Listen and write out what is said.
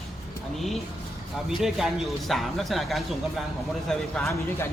อันนี้มีด้วยกันอยู่ 3 ลักษณะการส่งกำลังของมอเตอร์ไซค์ไฟฟ้ามีด้วยกัน